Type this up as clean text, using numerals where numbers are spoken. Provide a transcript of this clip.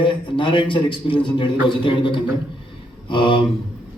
Narayan sir experience ಅಂತ ಹೇಳಿದ್ರೆ, ಅವ್ರ ಜೊತೆ ಹೇಳ್ಬೇಕಂದ್ರೆ.